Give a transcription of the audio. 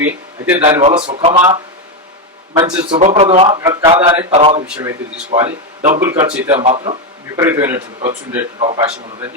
అయితే దానివల్ల సుఖమా, మంచి శుభప్రదమా కాదా అనేది తర్వాత విషయం అయితే తీసుకోవాలి. డబ్బులు ఖర్చు అయితే మాత్రం విపరీతమైనటువంటి ఖర్చు ఉండేటువంటి అవకాశం ఉన్నదండి.